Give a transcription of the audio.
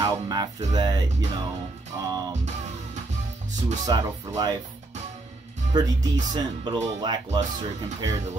Album after that, you know, Suicidal for Life, pretty decent, but a little lackluster compared to